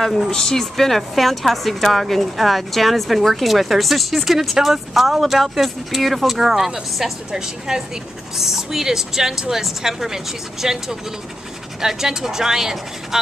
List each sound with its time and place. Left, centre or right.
0.3 s a woman's voice: centre